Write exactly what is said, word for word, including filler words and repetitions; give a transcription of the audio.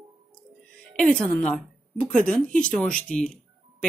Evet hanımlar, bu kadın hiç de hoş değil.